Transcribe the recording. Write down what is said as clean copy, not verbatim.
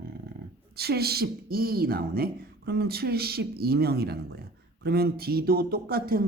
72 나오네. 그러면 72명이라는 거야. 그러면 D도 똑같은.